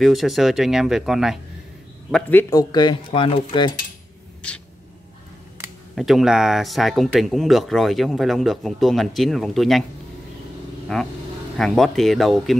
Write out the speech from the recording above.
Review sơ sơ cho anh em về con này. Bắt vít ok, khoan ok. Nói chung là xài công trình cũng được rồi chứ không phải là không được. Vòng tua ngàn chín là vòng tua nhanh. Đó. Hàng bót thì đầu kim.